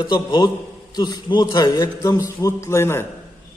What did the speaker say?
तो बहुत स्मूथ है, एकदम स्मूथ लाइन है।